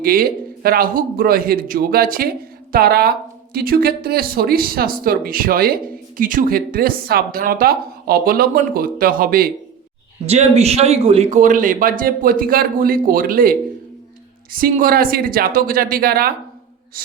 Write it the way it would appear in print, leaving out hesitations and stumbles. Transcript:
রাহু গ্রহের যোগ আছে, তারা কিছু ক্ষেত্রে শরীর স্বাস্থ্যর বিষয়ে কিছু ক্ষেত্রে সাবধানতা অবলম্বন করতে হবে। যে বিষয়গুলি করলে বা যে প্রতিকারগুলি করলে সিংহ রাশির জাতক জাতিকারা।